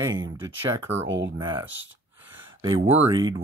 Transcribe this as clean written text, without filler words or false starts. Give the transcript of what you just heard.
Came to check her old nest. They worried.